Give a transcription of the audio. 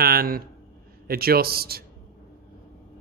Can adjust.